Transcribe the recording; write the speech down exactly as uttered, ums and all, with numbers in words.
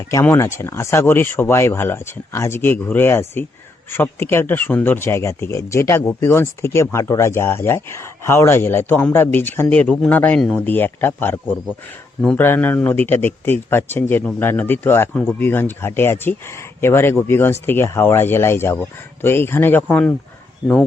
কেমন আছেন? আশা করি সবাই ভালো আছেন। আজকে ঘুরে আসি সবথেকে একটা সুন্দর জায়গা থেকে, যেটা গোপীগঞ্জ থেকে ভাটোরা যাওয়া যায় হাওড়া জেলায়। তো আমরা বীজখান দিয়ে রূপনারায়ণ নদী একটা পার করব। রূপনারায়ণ নদীটা দেখতেই পাচ্ছেন যে রূপনারায়ণ নদী। তো এখন গোপীগঞ্জ ঘাটে আছি, এবারে গোপীগঞ্জ থেকে হাওড়া জেলায় যাব। তো এইখানে যখন নৌ।